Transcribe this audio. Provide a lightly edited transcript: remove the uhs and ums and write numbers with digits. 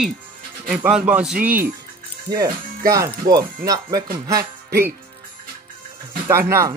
And Ball G. Yeah, God, wolf, not make 'em happy. Ta nang.